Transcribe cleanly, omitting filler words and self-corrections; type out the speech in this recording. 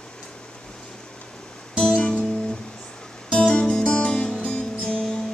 (no speech)